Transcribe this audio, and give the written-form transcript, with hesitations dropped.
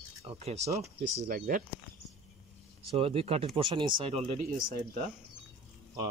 Okay, so this is like that. So the cutted portion inside already inside the.